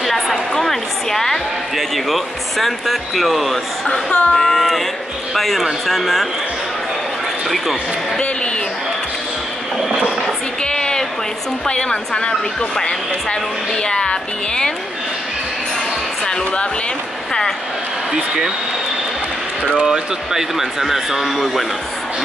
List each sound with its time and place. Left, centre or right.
0.0 s a sound: centre
1.8 s speech: centre
3.9 s speech: left
4.4 s speech: centre
10.6 s a sound: left
11.6 s speech: left
13.8 s speech: left
18.1 s speech: centre
19.8 s speech: centre